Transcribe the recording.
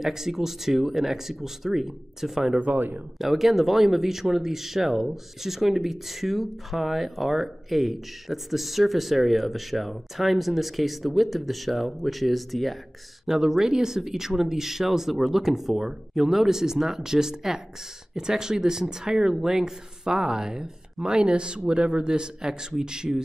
X equals 2 and x equals 3 to find our volume. Now again, the volume of each one of these shells is just going to be 2 pi rh, that's the surface area of a shell, times in this case the width of the shell, which is dx. Now the radius of each one of these shells that we're looking for, you'll notice is not just x. It's actually this entire length 5 minus whatever this x we choose.